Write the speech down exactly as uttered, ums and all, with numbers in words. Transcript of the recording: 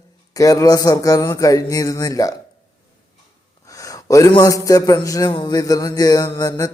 കേരള സർക്കാരിന് കഴിഞ്ഞിരുന്നില്ല. ഒരു മാസത്തെ പെൻഷൻ വിതരണം ചെയ്യാൻ തന്നെ.